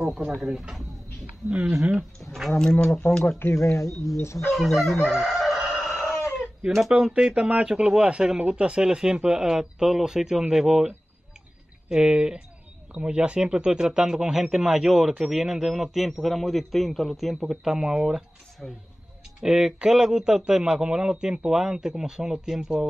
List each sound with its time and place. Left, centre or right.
0.0 s speech: centre
2.6 s speech: centre
2.9 s speech: left
4.5 s speech: centre
5.0 s chicken: centre
6.9 s speech: centre